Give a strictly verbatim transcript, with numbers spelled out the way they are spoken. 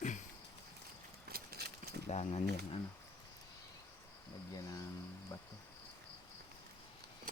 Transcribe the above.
Kailangan yung ano, lagyan ng bato.